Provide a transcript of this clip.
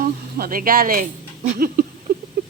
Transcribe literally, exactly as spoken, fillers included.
Maligalig.